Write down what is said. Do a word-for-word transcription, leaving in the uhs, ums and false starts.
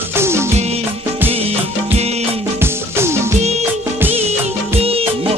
की की की।